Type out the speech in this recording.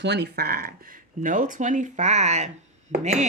25. No 25. Man.